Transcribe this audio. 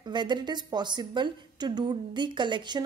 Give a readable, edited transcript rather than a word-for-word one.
Whether it is possible to do the collection.